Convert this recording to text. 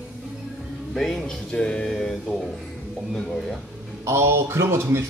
메인 주제도 없는 거예요? 그런 건 정해.